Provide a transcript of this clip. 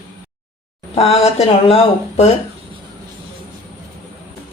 പാകത്തിനുള്ള ഉപ്പ്.